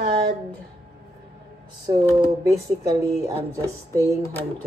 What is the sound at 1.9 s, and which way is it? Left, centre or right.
Speech, centre.